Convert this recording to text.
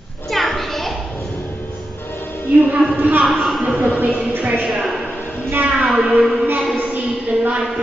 Down here? You have touched the forbidden treasure. Now you'll never see the light.